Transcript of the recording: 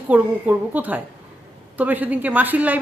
করব করব কোথায়? তবে সেদিনকে মাসির লাইভে।